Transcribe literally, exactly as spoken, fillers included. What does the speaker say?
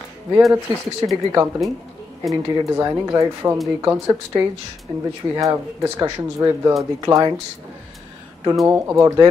We are a three sixty degree company in interior designing, right from the concept stage in which we have discussions with uh, the clients to know about their